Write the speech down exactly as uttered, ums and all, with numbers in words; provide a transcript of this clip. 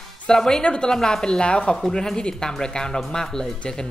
สำหรับวันนี้น่าดูตลำลาไปแล้วขอบคุณทุกท่านที่ติดตามรายการเรามากเลยเจอกัน